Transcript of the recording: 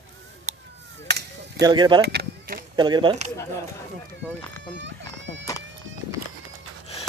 ¿Ya lo quiere parar? ¿Ya lo quiere parar? No, no, todavía.